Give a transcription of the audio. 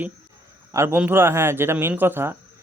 আর বন্ধুরা, হ্যাঁ, যেটা মেন কথা।